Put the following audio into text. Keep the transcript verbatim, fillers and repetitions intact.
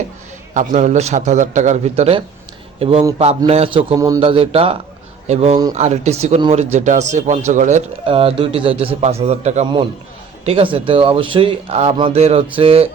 আপনার হলো সাত হাজার টাকার ভিতরে। এবং পাবনায় চোখমন্দা যেটা এবং আরেকটি চিকন মরিচ যেটা আছে পঞ্চগড়ের, দুইটি যাইতেছে পাঁচ হাজার টাকা মন, ঠিক আছে। তো অবশ্যই আমাদের হচ্ছে।